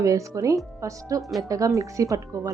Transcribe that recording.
వేసుకొని ఫస్ట్ మెత్తగా మిక్సీ పట్టుకోవాలి.